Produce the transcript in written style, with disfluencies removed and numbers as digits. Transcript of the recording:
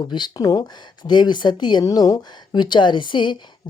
ವಿಷ್ಣು ದೇವಿ ಸತಿಯನ್ನು ವಿಚಾರಿಸಿ.